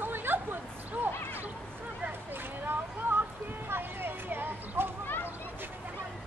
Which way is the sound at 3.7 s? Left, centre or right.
Right.